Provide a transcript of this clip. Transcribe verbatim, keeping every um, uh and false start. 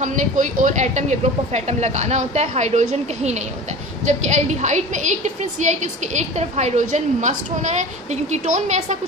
हमने कोई और एटम या group of atom लगाना होता है, हाइड्रोजन कहीं नहीं होता है। जबकि एल्डिहाइड में एक डिफरेंस ये है कि उसके एक तरफ हाइड्रोजन मस्ट होना है, लेकिन कीटोन में ऐसा कुछ।